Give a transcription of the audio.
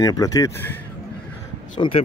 Bine plătit. Suntem.